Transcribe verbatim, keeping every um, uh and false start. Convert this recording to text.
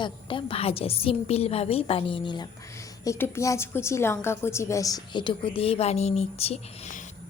একটা ভাজা সিম্পলভাবেই বানিয়ে নিলাম। একটু পেঁয়াজ কুচি, লঙ্কা কুচি, ব্যাস এটুকু দিয়েই বানিয়ে নিচ্ছি।